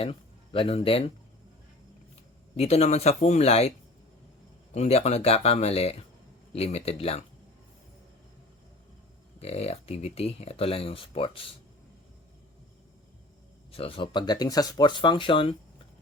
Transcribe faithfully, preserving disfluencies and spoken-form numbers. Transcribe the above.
Ganun din. Dito naman sa Foam Lite, kung di ako nagkakamali, limited lang. Okay, activity. Ito lang yung sports. So, so pagdating sa sports function,